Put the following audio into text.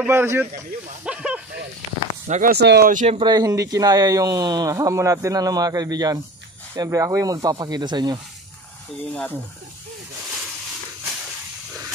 Parachute. Nako, so syempre hindi kinaya yung hamon natin ano mga kaibigan. Syempre ako yung magpapakita sa inyo. Sige nga.